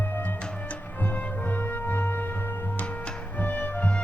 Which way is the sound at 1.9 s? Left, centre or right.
Left.